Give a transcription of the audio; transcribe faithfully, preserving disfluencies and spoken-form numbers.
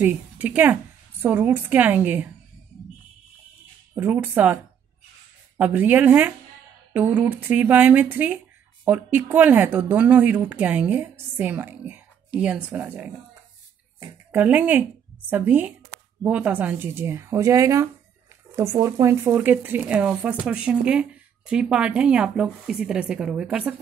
Three, ठीक है। सो roots क्या आएंगे, रूट्स are, अब रियल है to root three by में थ्री और इक्वल है तो दोनों ही रूट क्या आएंगे, सेम आएंगे। ये आंसर आ जाएगा। कर लेंगे सभी, बहुत आसान चीजें हैं, हो जाएगा। तो four point four के three first question के थ्री पार्ट हैं, ये आप लोग इसी तरह से करोगे, कर सकते।